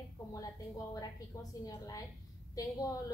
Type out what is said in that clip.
Como la tengo ahora aquí con Senior Life. Tengo